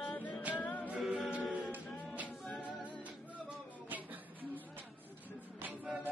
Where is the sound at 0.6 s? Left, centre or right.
Left.